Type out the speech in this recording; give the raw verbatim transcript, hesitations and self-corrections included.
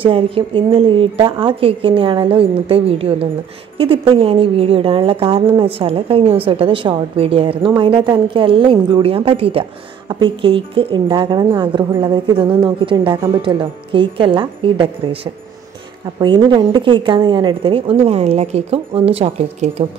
വിചാരിക്കും ഇന്നലെ ഇട്ട ആ കേക്ക് തന്നെയാണല്ലോ ഇന്നത്തെ വീഡിയോയിലൊന്ന്. ഇതിപ്പോൾ ഞാൻ ഈ വീഡിയോ ഇടാനുള്ള കാരണം എന്ന് വെച്ചാൽ കഴിഞ്ഞ ദിവസം ഇട്ടത് ഷോർട്ട് വീഡിയോ ആയിരുന്നു. അതിന്റെ അകത്ത് എനിക്ക് എല്ലാം ഇൻക്ലൂഡ് ചെയ്യാൻ പറ്റിയില്ല. അപ്പോൾ ഈ കേക്ക് ഉണ്ടാക്കണമെന്ന് ആഗ്രഹമുള്ളവർക്ക് ഇതൊന്നും നോക്കിയിട്ട് ഉണ്ടാക്കാൻ പറ്റുമല്ലോ. കേക്കല്ല, ഈ ഡെക്കറേഷൻ. അപ്പോൾ ഇനി രണ്ട് കേക്കാണ് ഞാൻ എടുത്തത്. ഒന്ന് വാനില കേക്കും ഒന്ന് ചോക്ലേറ്റ് കേക്കും.